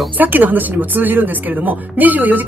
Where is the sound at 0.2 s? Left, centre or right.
Right.